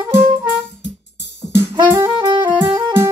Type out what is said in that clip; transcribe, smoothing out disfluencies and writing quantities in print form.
(no speech)